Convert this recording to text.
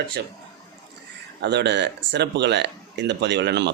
அதோட சிறப்புகளை இந்த பதிவில் நம்ம.